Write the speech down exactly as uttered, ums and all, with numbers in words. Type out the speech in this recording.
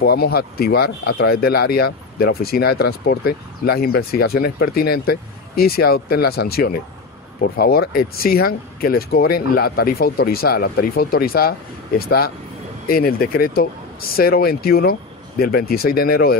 Podamos activar a través del área de la Oficina de Transporte las investigaciones pertinentes y se adopten las sanciones. Por favor, exijan que les cobren la tarifa autorizada. La tarifa autorizada está en el decreto cero veintiuno del veintiséis de enero de